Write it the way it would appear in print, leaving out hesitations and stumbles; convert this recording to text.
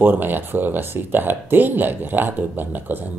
Formáját fölveszi, tehát tényleg rádöbbennek az emberek.